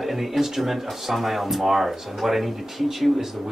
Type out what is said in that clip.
In the instrument of Samael Mars, and what I need to teach you is the